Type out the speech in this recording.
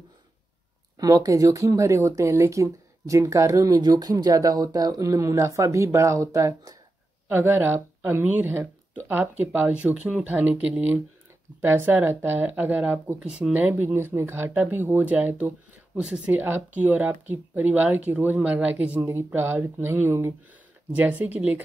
मौके जोखिम भरे होते हैं, लेकिन जिन कार्यों में जोखिम ज़्यादा होता है उनमें मुनाफा भी बड़ा होता है। अगर आप अमीर हैं तो आपके पास जोखिम उठाने के लिए पैसा रहता है। अगर आपको किसी नए बिजनेस में घाटा भी हो जाए तो उससे आपकी और आपकी परिवार की रोज़मर्रा की ज़िंदगी प्रभावित नहीं होगी। जैसे कि लेखक।